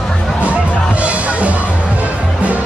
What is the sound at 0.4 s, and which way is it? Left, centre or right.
Music, right.